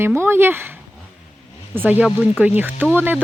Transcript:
Немає. За яблунькою ніхто не.